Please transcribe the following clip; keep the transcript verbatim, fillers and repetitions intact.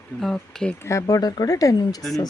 Okay, gap border కూడా ten inches.